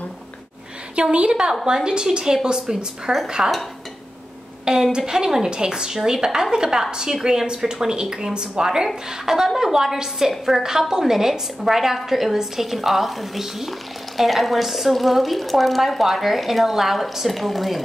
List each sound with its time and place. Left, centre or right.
1.1 s a woman's voice: right
4.9 s a woman's voice: centre